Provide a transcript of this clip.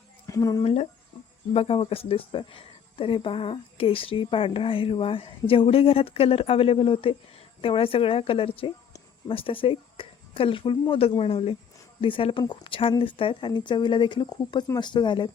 म्हणून म्हणलं बघावं कसं दिसतं. तर हे पहा, केशरी, पांढरा, हिरवा, जेवढे घरात कलर अवेलेबल होते तेवढ्या सगळ्या कलरचे मस्त असे एक कलरफुल मोदक बनवले. दिसायला पण खूप छान दिसत आहेत आणि चवीला देखील खूपच मस्त झाले आहेत.